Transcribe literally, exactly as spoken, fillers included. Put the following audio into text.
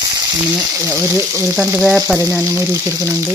അങ്ങനെ ഒരു ഒരു തണ്ട് വേപ്പല ഞാൻ മുരിച്ചെടുക്കുന്നുണ്ട്.